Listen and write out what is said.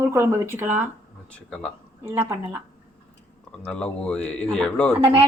மோர் குழம்பு வச்சுக்கலாம். வச்சுக்கலாம். எல்லாம் பண்ணலாம். நல்லா இது எவ்வளோ? அந்த.